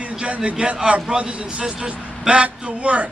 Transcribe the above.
Agenda to get our brothers and sisters back to work.